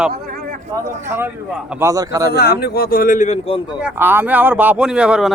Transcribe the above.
বাজার খারাপ। আপনি কত হলে নেবেন কোন তো? আমি আমার বাপও নিবে পারবে না।